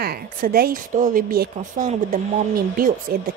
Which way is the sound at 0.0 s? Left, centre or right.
Right.